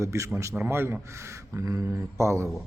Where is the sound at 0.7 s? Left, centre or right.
Right.